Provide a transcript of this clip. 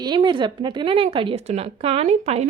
మీరు చెప్పినట్టుగానే నేను కట్ చేస్తున్నా. కానీ పైన.